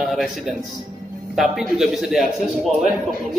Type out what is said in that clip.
Residence. Tapi juga bisa diakses oleh penghuni.